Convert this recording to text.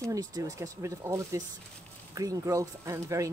Thing we need to do is get rid of all of this green growth and very